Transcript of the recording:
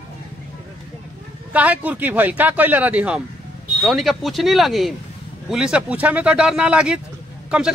काहे कुर्की भइल, का कैले रहनी हम? रौनी के पूछनी लगी, पुलिस से पूछा में तो डर ना लागी कम से।